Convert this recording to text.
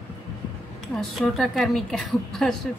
500 টাকার মেকআপ, 500।